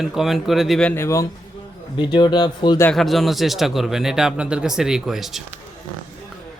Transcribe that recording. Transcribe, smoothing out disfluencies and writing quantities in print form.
Comment করে দিবেন এবং ভিডিওটা ফুল দেখার জন্য চেষ্টা করবেন, এটা আপনাদের কাছে রিকোয়েস্ট।